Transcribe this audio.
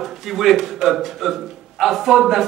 Si vous voulez, à faute.